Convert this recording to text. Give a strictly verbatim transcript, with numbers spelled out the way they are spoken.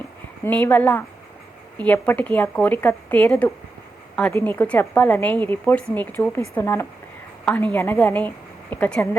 నీ వల్ల ఎప్పటికీ ఆ కోరిక తీరదు. అది నీకు చెప్పాలనే ఈ రిపోర్ట్స్ నీకు చూపిస్తున్నాను అని అనగానే ఇక చంద్ర.